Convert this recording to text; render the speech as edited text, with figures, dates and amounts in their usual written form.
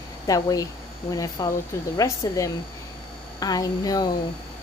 That way, when I follow through the rest of them, I know.